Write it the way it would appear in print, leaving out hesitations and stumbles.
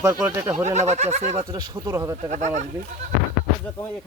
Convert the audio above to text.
Super quality একটা হরিয়ানা বাচ্চা আছে, এই বাচ্চাটা 17,000 টাকা দাম আসবে। পর্যায়ক্রমে।